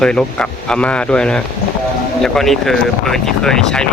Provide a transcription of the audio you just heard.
เคยรบกับพม่าด้วยนะ แล้วก็นี่คือปืนที่เคยใช้